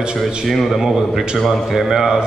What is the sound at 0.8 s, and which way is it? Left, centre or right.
Speech, centre.